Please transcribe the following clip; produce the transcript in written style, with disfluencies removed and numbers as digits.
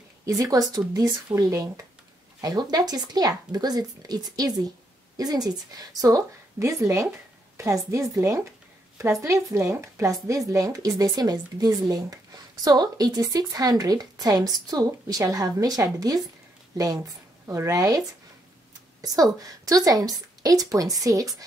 is equals to this full length. I hope that is clear because it's easy, isn't it? So this length plus this length plus this length plus this length is the same as this length. So 8600 times 2, we shall have measured these lengths. All right. So 2 times 8.6.